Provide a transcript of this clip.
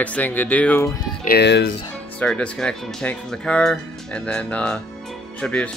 Next thing to do is start disconnecting the tank from the car, and then should be just